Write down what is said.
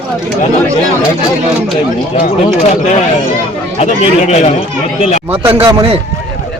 Matanga Muni.